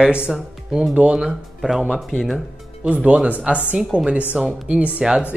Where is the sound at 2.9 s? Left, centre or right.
Right.